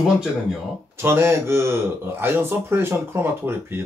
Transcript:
두 번째는요. 전에 그 ion separation chromatography.